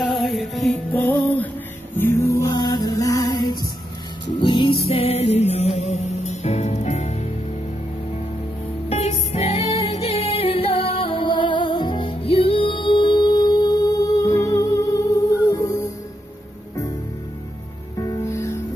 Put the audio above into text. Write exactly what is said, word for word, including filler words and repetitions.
Are your people, you are the light. We stand in awe. We stand in awe of you.